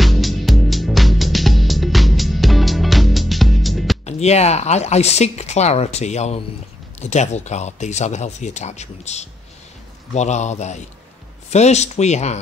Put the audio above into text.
And yeah, I seek clarity on the Devil card, these unhealthy attachments. What are they? First we have